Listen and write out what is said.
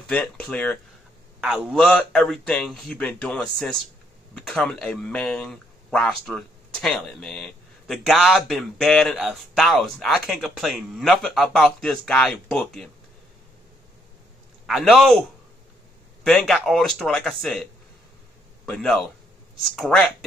Event player. I love everything he been doing since becoming a main roster talent, man. The guy been batting 1,000. I can't complain nothing about this guy booking. I know Finn got all the story, like I said. But no, scrap